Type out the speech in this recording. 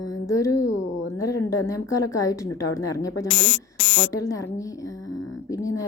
ഇതൊരു 1:30 2 1:45 ആയിട്ടുണ്ട് കേട്ടോ അവിടെ നിന്ന് ഇറങ്ങിയപ്പോൾ. ഞങ്ങൾ ഹോട്ടലിൽ നിന്ന് ഇറങ്ങി പിന്നെ നേരെ.